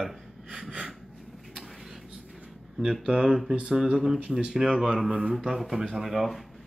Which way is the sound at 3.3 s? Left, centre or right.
Centre.